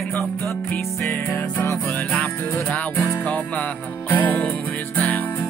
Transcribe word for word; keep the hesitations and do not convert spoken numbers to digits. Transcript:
Up the pieces of a life that I once called my own is now.